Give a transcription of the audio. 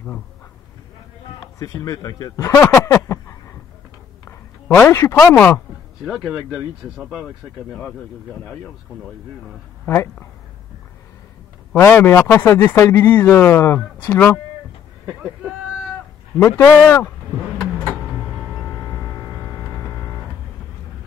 C'est filmé, t'inquiète. Ouais, je suis prêt moi. C'est là qu'avec David, c'est sympa avec sa caméra vers l'arrière, parce qu'on aurait vu. Là. Ouais. Ouais, mais après ça déstabilise Sylvain. Moteur.